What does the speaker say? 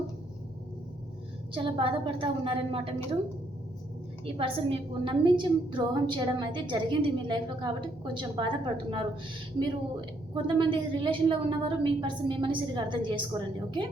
చాలా బాధపడతా ఉన్నారనమాట మీరు. ఈ పర్సన్ మీకు నమ్మించి ద్రోహం చేయడం అయితే జరిగింది మీ లైఫ్లో, కాబట్టి కొంచెం బాధపడుతున్నారు మీరు. కొంతమంది రిలేషన్లో ఉన్నవారు మీ పర్సన్ మిమ్మల్ని సరిగా అర్థం చేసుకోరండి. ఓకే.